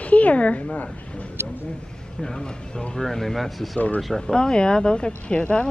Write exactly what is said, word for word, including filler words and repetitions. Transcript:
Here. They match, kinda, don't they? Yeah, that looks silver, and they match the silver circle. Oh yeah, those are cute. That